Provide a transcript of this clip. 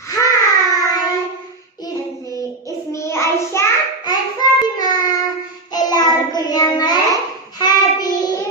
Hi, it's me Aisha and Fatima. എല്ലാവർക്കും ഞങ്ങളെ happy.